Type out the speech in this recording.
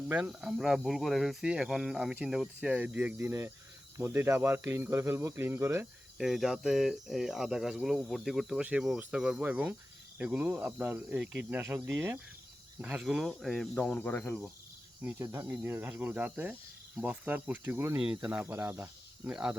দেখবেন আমরা ভুল করে ফেলছি। এখন আমি চিন্তা করতেছি এই দু একদিনের মধ্যে এটা আবার ক্লিন করে ফেলবো। ক্লিন করে যাতে এই আদা গাছগুলো উপর দিয়ে করতে পারে সেই ব্যবস্থা করবো এবং এগুলো আপনার এই কীটনাশক দিয়ে ঘাসগুলো দমন করে ফেলবো, নিচের ঘাসগুলো, যাতে বস্তার পুষ্টিগুলো নিয়ে নিতে না পারে আদা। আদা।